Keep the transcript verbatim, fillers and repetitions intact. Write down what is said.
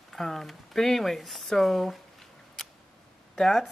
Um, but anyways, so that's